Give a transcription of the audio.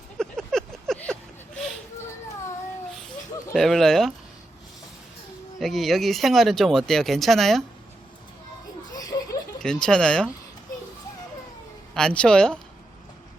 배불러요? 여기 생활은 좀 어때요? 괜찮아요? 괜찮아요? 안 추워요?